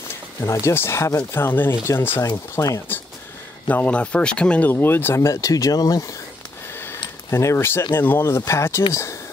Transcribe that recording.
And I just haven't found any ginseng plants. Now, when I first come into the woods, I met two gentlemen, and they were sitting in one of the patches.